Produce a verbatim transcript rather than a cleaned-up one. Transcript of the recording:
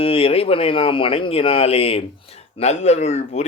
இறைவனை நாம் வணங்கினாலே நல்லருள் புரி.